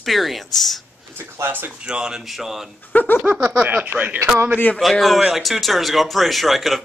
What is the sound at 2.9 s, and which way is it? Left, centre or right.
Speech, left.